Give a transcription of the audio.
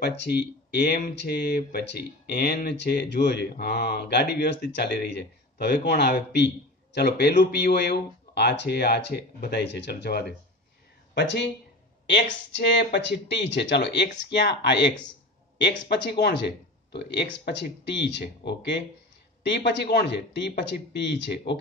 પછી એમ છે, પછી એન છે. જુઓ જોઈએ, હા, ગાડી વ્યવસ્થિત ચાલી રહી છે. તો હવે કોણ આવે? પી. ચાલો, પેલું પી હોય એવું આ છે, આ છે, બધાય છે. ચાલો જવા દે. પછી એક્સ છે, પછી ટી છે. ચાલો, એક્સ ક્યાં? આ એક્સ. એક્સ પછી કોણ છે? તો એક્સ પછી ટી છે. ઓકે, ટી પછી કોણ છે? ટી પછી પી છે. ઓકે.